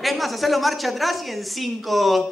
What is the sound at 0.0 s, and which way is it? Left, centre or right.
A woman's voice, centre.